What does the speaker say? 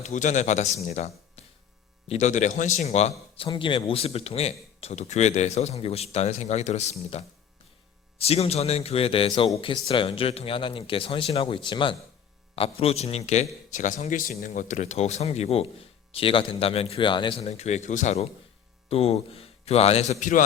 도전을 받았습니다. 리더들의 헌신과 섬김의 모습을 통해 저도 교회에 대해서 섬기고 싶다는 생각이 들었습니다. 지금 저는 교회에 대해서 오케스트라 연주를 통해 하나님께 헌신하고 있지만 앞으로 주님께 제가 섬길 수 있는 것들을 더욱 섬기고 기회가 된다면 교회 안에서는 교회 교사로 또 교회 안에서 필요한